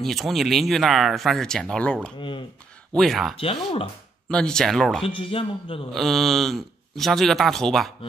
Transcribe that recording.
你从你邻居那儿算是捡到漏了。嗯。为啥？捡漏了。那你捡漏了？很值钱吗？这东西？嗯，你像这个大头吧。